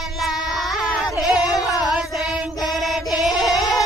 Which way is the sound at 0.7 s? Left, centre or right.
Centre.